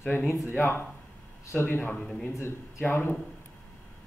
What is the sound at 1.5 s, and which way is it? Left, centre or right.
A man's voice, left.